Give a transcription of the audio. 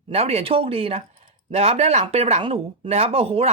นะเหรียญโชคดีนะครับด้านหลังเป็นหลังหนูนะครับโอ้โห